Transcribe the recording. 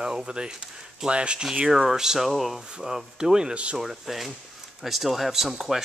Over the last year or so of doing this sort of thing, I still have some questions.